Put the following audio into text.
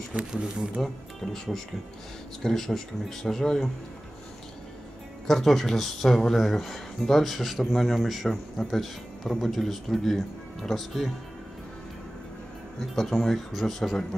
Вылезут, да, корешочки. С корешочками их сажаю. Картофель оставляю дальше, чтобы на нем еще опять пробудились другие ростки. И потом их уже сажать будем.